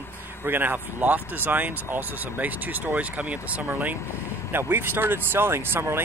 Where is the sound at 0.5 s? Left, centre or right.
Right.